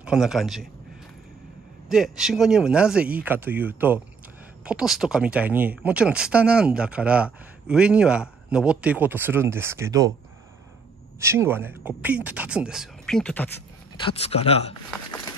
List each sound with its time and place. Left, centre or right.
0.0 s speech: centre
1.9 s speech: centre
11.1 s speech: centre
13.9 s speech: centre